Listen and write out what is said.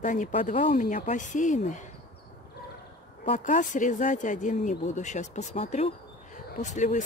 Они по два у меня посеяны. Пока срезать один не буду. Сейчас посмотрю. После